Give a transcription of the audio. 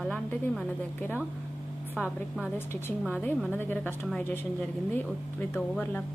అలాంటిది మన దగ్గర ఫ్యాబ్రిక్ మాదే, స్టిచ్చింగ్ మాదే, మన దగ్గర కస్టమైజేషన్ జరిగింది విత్ ఓవర్లాక్.